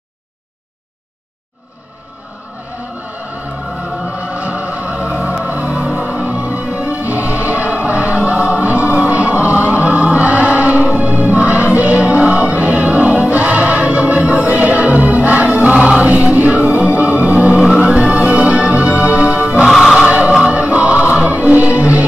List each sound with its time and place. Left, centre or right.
4.0 s music: right
19.7 s music: centre
20.0 s music: right